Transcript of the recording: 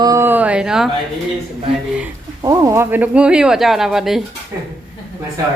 ยเนาะ สบายดีสบายดี โอ้โหเป็นลูกมือพี่บ่เจ้านะบัดนี้ มาซอย